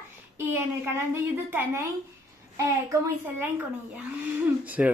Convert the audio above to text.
Y en el canal de YouTube tenéis cómo hice el slime con ella. Sí.